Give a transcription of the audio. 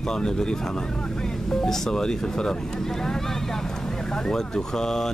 طامنة بريف حماة بالصواريخ الفراغية والدخان.